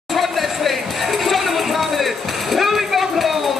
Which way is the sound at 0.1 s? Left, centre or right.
Centre.